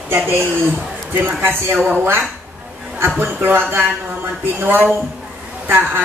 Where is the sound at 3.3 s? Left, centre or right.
Right.